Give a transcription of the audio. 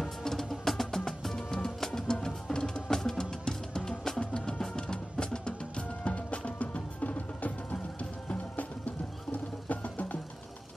(no speech)